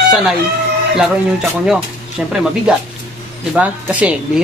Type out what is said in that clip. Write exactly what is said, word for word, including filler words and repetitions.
Sanay laruin yung tsako nyo. Siyempre, mabigat. Diba? Kasi,